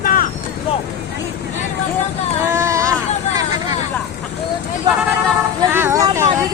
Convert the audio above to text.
Okay.